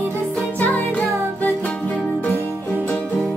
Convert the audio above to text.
सजाना बगियन में।